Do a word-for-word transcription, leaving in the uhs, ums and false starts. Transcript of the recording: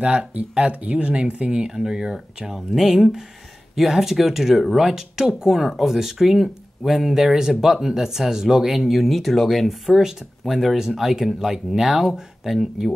That add username thingy under your channel name. You have to go to the right top corner of the screen. When there is a button that says log in, you need to log in first. When there is an icon like now, then you